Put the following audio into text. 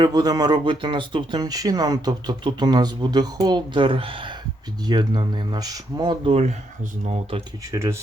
Будемо робити наступним чином. Тобто тут у нас буде холдер, під'єднаний наш модуль, знову таки через.